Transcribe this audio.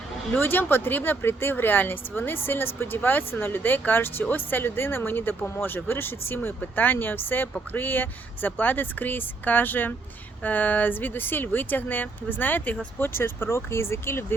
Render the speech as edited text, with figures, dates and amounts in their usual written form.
Людям потрібно прийти в реальність. Вони сильно сподіваються на людей, кажучи, ось ця людина мені допоможе, вирішить всі мої питання, все покриє, заплатить скрізь, каже, звідусіль витягне. Ви знаєте, Господь через пророка Єзекіїль в